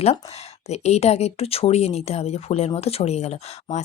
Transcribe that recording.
দিলাম। তো এইটাকে একটু ছড়িয়ে নিতে হবে, যে ফুলের মতো ছড়িয়ে গেল। মাছ।